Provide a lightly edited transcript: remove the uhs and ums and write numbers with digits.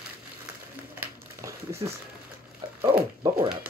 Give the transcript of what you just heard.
This is, oh, bubble wrap.